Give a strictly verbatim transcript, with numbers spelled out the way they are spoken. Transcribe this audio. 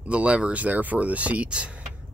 The levers there for the seats.